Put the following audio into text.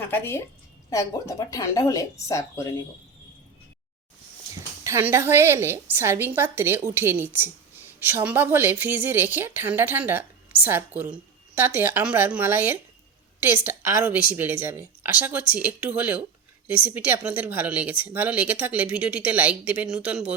ঢাকা দিয়ে রাখবো, তারপর ঠান্ডা হলে সার্ভ করে নেব। ঠান্ডা হয়ে এলে সার্ভিং পাত্রে উঠিয়ে নিচ্ছি। সম্ভব হলে ফ্রিজে রেখে ঠান্ডা ঠান্ডা সার্ভ করুন, তাতে আমড়ার মালাইয়ের টেস্ট আরও বেশি বেড়ে যাবে। আশা করছি একটু হলেও রেসিপিটি আপনাদের ভালো লেগেছে। ভালো লেগে থাকলে ভিডিওটিতে লাইক দেবেন, নূতন।